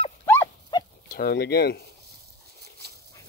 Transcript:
Turned again.